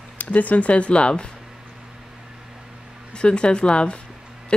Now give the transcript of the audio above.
This one says love. This one says love.